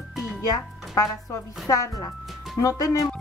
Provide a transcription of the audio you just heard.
Tortilla para suavizarla. No tenemos.